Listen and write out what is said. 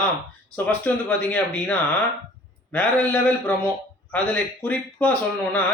So first வந்து பார்த்தீங்க அப்படின்னா வேற லெவல் ப்ரமோ. அதில் குறிப்பாக சொல்லணுன்னா